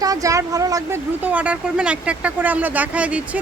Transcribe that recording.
যার ভালো লাগবে দ্রুত অর্ডার করবেন, একটা একটা করে আমরা দেখায় দিচ্ছি।